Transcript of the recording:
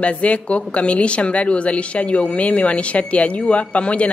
BAZECO kukamilisha mradi wa uzalishaji wa umeme wa nishati ya jua pamoja na.